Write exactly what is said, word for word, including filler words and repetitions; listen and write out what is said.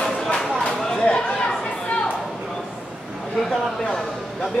Zé. Ajeita na tela. Gabriel.